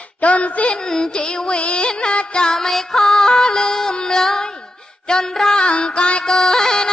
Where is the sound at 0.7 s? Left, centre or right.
Left.